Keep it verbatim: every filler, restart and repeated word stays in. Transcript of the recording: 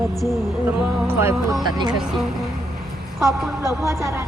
ต้องคอยพูดตัดลิขสิทธิ์ ขอบคุณหลวงพ่อจรัญ